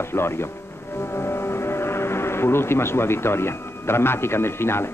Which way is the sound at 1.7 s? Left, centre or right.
Left.